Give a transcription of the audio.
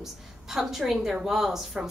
Puncturing their walls from